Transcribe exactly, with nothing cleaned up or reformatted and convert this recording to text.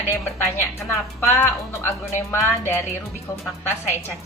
Ada yang bertanya, kenapa untuk aglonema dari Ruby Compacta saya